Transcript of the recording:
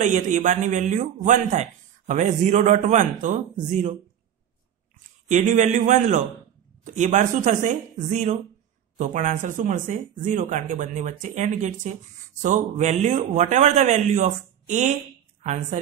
લઈએ તો એ બારની વેલ્યુ વન થાય. હવે 0.1 તો ઝીરો. એની વેલ્યુ વન લો તો એ બાર શું થશે? ઝીરો. તો પણ આન્સર શું મળશે? ઝીરો, કારણ કે બંને વચ્ચે એન્ડ ગેટ છે. So value, whatever the value of A, answer.